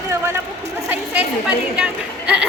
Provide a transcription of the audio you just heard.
Walaupun kumpulan saya, saya paling yang.